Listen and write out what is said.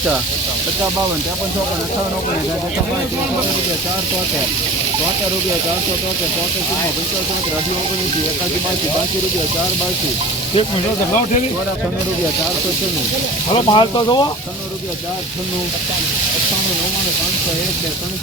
50, 52, 53, 54, 58, 59, 105, રૂપિયા 473, 73 રૂપિયા 473, 73, 74, 75, 74, 2.5 79, 81, 82, 82 રૂપિયા 4 82. એક મિનિટ, લાવો ઠેલી. 96 રૂપિયા 496. હલો, માલ તો જોવો. 96 રૂપિયા 4 96, 98, 99, 501, 2 3.